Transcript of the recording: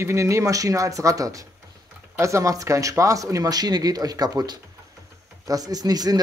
Wie eine Nähmaschine als rattert. Also macht es keinen Spaß und die Maschine geht euch kaputt. Das ist nicht Sinn.